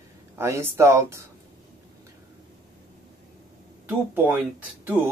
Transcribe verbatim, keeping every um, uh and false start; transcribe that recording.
I installed two point two.